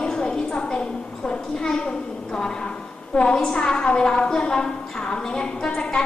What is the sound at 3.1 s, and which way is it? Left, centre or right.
A woman's voice, left.